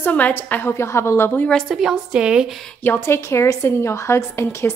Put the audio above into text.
So much. I hope y'all have a lovely rest of y'all's day. Y'all take care, sending y'all hugs and kisses.